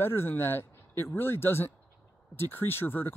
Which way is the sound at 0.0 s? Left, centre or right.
Left.